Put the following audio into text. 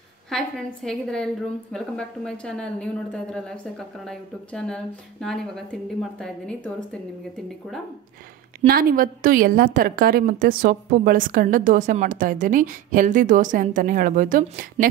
Hi friends, ಹೇಗಿದ್ದೀರಾ ಎಲ್ಲರೂ? Welcome back to my channel. ನೀವು ನೋಡ್ತಾ ಇದ್ದೀರಾ life cycle Kannada YouTube channel. ನಾನಿವಾಗ ತಿಂಡಿ ಮಾಡ್ತಾ ಇದ್ದೀನಿ, ತೋರಿಸ್ತೀನಿ ನಿಮಗೆ ತಿಂಡಿ ಕೂಡ. ನಾನಿವತ್ತು ಎಲ್ಲ ತರಕಾರಿ ಮತ್ತು ಸೊಪ್ಪು ಬಳಸ್ಕೊಂಡು ದೋಸೆ ಮಾಡ್ತಾಯಿದ್ದೀನಿ. ಹೆಲ್ದಿ ದೋಸೆ ಅಂತಲೇ ಹೇಳ್ಬೋದು.